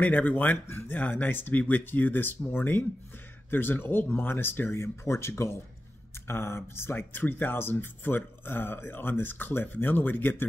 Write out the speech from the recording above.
Morning, everyone. Nice to be with you this morning. There's an old monastery in Portugal. It's like 3,000 foot on this cliff, and the only way to get there